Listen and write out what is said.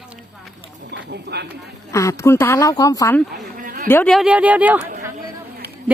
คุณตาเล่าความฝัน เดี๋ยวเดี๋ยวเดี๋ยวเดี๋ยวเดี๋ยว